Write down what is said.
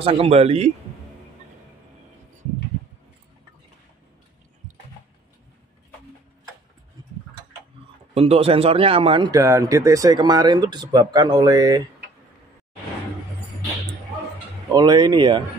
Pasang kembali. Untuk sensornya aman, dan DTC kemarin itu disebabkan oleh ini ya.